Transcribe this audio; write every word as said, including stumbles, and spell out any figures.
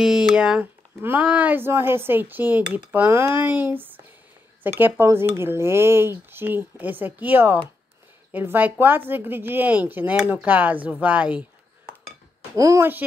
Dia, mais uma receitinha de pães. Esse aqui é pãozinho de leite. Esse aqui, ó, ele vai quatro ingredientes, né? No caso, vai uma